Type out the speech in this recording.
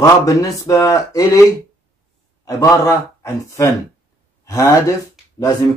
الراب بالنسبة إلي عبارة عن فن هادف لازم.